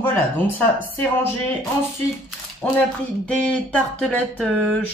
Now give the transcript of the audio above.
Voilà, donc ça c'est rangé. Ensuite, on a pris des tartelettes.